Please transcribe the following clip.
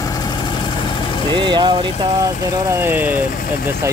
Sí, ya ahorita va a ser hora del desayuno.